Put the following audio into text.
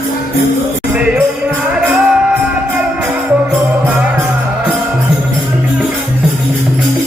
ఉన్నారా? కరుణతో.